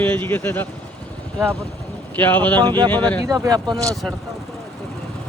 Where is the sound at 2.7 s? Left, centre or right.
Centre.